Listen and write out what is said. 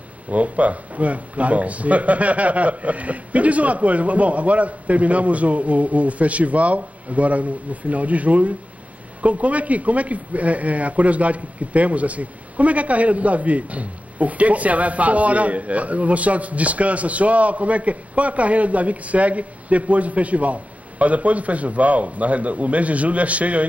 Opa! É, claro que sim. Me diz uma coisa, bom, agora terminamos o festival, agora no final de julho. Como é que a curiosidade que temos, assim, como é que é a carreira do Davi? O que você vai fazer? Fora, você só descansa só? Qual é a carreira do Davi que segue depois do festival? Mas depois do festival, na realidade, o mês de julho é cheio ainda.